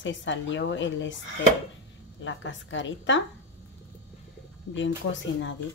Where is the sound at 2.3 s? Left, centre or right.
Left.